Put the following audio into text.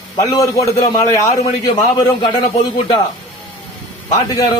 வள்ளுவர் கோட்டத்தில் மாலை 6 மணிக்கு மாபெரும் கண்டன பொதுக்கூட்டம். மாட்டுக்கார.